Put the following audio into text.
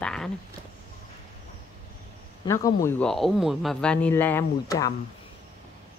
Tả nè. Nó có mùi gỗ, mùi mà vanilla, mùi trầm.